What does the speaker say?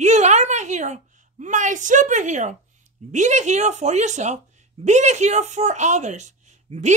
You are my hero, my superhero. Be the hero for yourself. Be the hero for others. Be